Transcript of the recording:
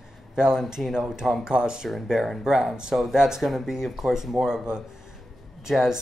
Valentino, Tom Coster, and Baron Brown. So that's going to be, of course, more of a jazz.